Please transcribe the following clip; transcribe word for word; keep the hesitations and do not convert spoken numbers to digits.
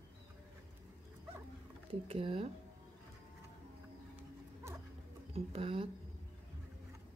tiga, empat.